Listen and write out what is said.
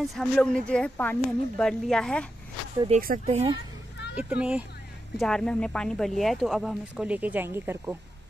हम लोग ने जो है पानी हनी भर लिया है, तो देख सकते हैं इतने जार में हमने पानी भर लिया है। तो अब हम इसको लेके जाएंगे घर को।